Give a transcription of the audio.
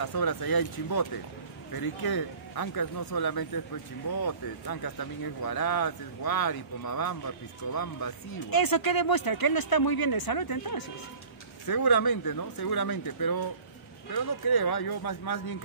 Las obras allá en Chimbote. Pero ¿y qué? Ancash no solamente es pues Chimbote, Ancash también es Huaraz, es Huari, Pomabamba, Piscobamba, Siwa. ¿Eso qué demuestra? Que él no está muy bien de salud entonces. Seguramente, ¿no? Seguramente, pero no creo, ¿ah? Yo más bien